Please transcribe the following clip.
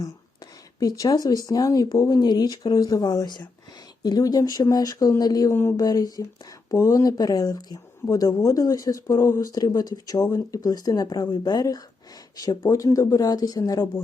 Під час весняної повені річка розливалася, і людям, що мешкали на лівому березі, було непереливки, бо доводилося з порогу стрибати в човен і плисти на правий берег, щоб потім добиратися на роботу.